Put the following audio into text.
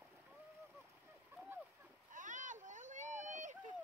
Ah, Lily!